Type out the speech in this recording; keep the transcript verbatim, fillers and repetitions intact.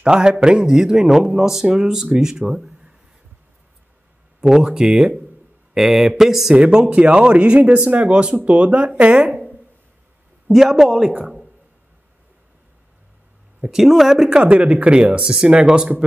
Está repreendido em nome do nosso Senhor Jesus Cristo, né? Porque é, percebam que a origem desse negócio toda é diabólica. Aqui não é brincadeira de criança, esse negócio que o